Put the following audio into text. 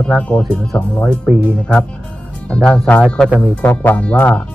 ตนโกสินทร์200 ปีนะครับ ทางด้านซ้ายก็จะมีข้อความว่า